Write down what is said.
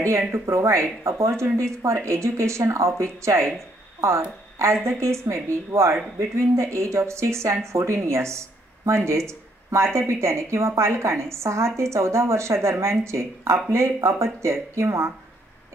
Guardian to provide opportunities for education of his child or, as the case may be, ward between the age of 6 and 14 years. म्हणजेच मात्यापित्याने किंवा पालकाने 6 ते 14 वर्षादरम्यानचे आपले अपत्य किंवा.